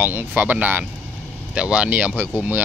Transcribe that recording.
ของฝาบันดาล แต่ว่านี่อำเภอคูเมือง